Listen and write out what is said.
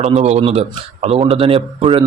കടന്നു പോകുന്നത്. അതുകൊണ്ട് തന്നെ എപ്പോഴും.